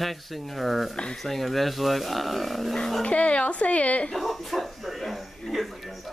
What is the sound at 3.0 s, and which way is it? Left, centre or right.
Speech, left.